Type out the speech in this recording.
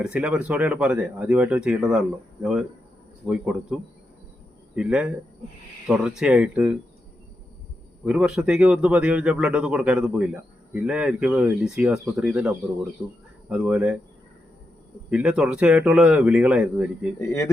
മനസ്സില്ലാ മനസ്സോടെയാണ് പറഞ്ഞത്, ആദ്യമായിട്ട് ചെയ്യേണ്ടതാണല്ലോ. ഞാൻ പോയി കൊടുത്തു. പിന്നെ തുടർച്ചയായിട്ട് ഒരു വർഷത്തേക്ക് ഒന്നും അധികം ഞാൻ ബ്ലഡൊന്നും കൊടുക്കാനൊന്നും പോയില്ല. പിന്നെ എനിക്ക് ലിസി ആസ്പത്രിയിൽ നിന്ന് നമ്പർ കൊടുത്തു. അതുപോലെ പിന്നെ തുടർച്ചയായിട്ടുള്ള വിളികളായിരുന്നു എനിക്ക്. ഏത്